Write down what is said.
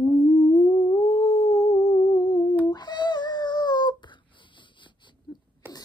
Ooh, help!